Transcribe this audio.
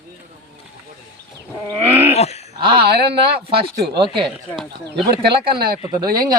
అరన్న first. Okay, ఇప్పుడు తిలకన్న ఎత్తుతాడు. ఏం కాదు.